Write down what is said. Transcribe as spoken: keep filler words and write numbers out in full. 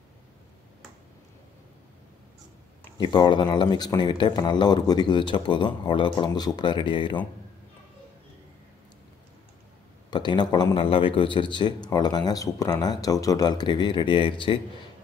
இப்போ அவ்வளோதான், நல்லா மிக்ஸ் பண்ணி விட்டேன். இப்போ நல்லா ஒரு கொதி கொதிச்சா போதும், அவ்வளோதான், குழம்பு சூப்பராக ரெடி ஆயிரும். பார்த்திங்கன்னா குழம்பு நல்லாவே கொதிச்சிருச்சு. அவ்வளோதாங்க, சூப்பரான சௌ சௌ டால் கிரேவி ரெடி ஆயிடுச்சு.